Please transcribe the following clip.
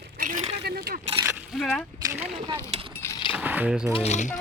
Try చేస్తుంది.